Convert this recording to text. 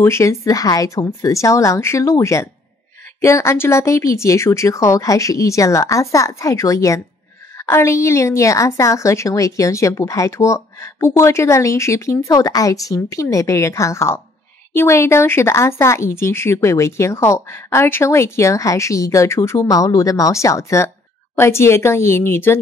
深似海，从此萧郎是路人。跟 Angelababy 结束之后，开始遇见了阿 sa 蔡卓妍。2010年，阿 sa 和陈伟霆宣布拍拖，不过这段临时拼凑的爱情并没被人看好，因为当时的阿 sa 已经是贵为天后，而陈伟霆还是一个初出茅庐的毛小子，外界更以女尊。